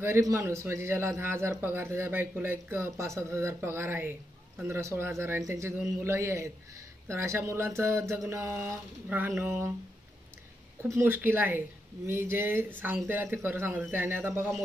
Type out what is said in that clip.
गरीब माणूस म्हणजे ज्याला 10,000 पगार, त्याच्या बायकोला एक 5-7 हजार पगार आहे, 15-16 हजार आहे आणि त्यांची दोन मुलंही आहेत. तर अशा मुलांचं जगणं राहणं खूप मुश्किल आहे. मी जे सांगते ना ते खरं सांगते. आणि आता बघा.